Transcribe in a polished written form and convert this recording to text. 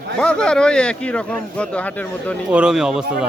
বাজার ওই একই রকম গত হাটের মতনই। ওরমই অবস্থা।